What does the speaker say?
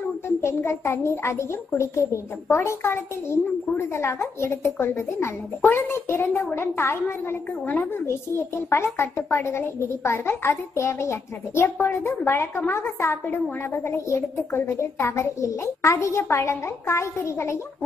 ஊட்டும் பெண்கள் தண்ணீர் அதிகம் குடிக்க வேண்டும். கோடை காலத்தில் இன்னும் கூடுதலாக எடுத்துக்கொள்வது நல்லது. குழந்தை பிறந்தவுடன் தாய்மார்களுக்கு உணவு விஷயத்தில் பல கட்டுப்பாடுகளை விதிப்பார்கள். அது தேவையற்றது. எப்பொழுதும் வழக்கமாக சாப்பிடும் உணவுகளை எடுத்துக்கொள்வதில் தவறு இல்லை. அதிக பழங்கள், காய்கறிகளையும்